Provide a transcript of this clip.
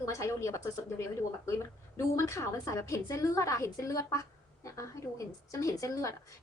คือมาใช้เรียวๆแบบสดๆเรียวๆให้ดูแบบเอ้ยมันดูมันขาวมันใสแบบเห็นเส้นเลือดอะเห็นเส้นเลือดปะเนี่ยอะให้ดูเห็นฉันเห็นเส้นเลือดอะ